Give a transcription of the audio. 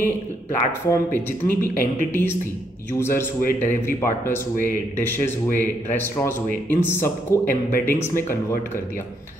Platform पे जितनी भी एंटिटीज थी, यूजर्स हुए, डिलीवरी पार्टनर्स हुए, डिशेस हुए, रेस्टोरेंट्स हुए, इन सबको एम्बेडिंग्स में कन्वर्ट कर दिया।